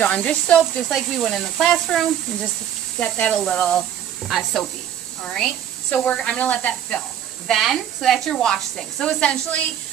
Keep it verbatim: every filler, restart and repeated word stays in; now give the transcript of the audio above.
Dawn dish soap, just like we would in the classroom, and just get that a little uh, soapy, all right? So we're, I'm gonna let that fill. Then, so that's your wash sink. So essentially,